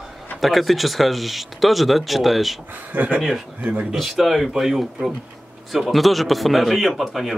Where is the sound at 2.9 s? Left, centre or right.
Right.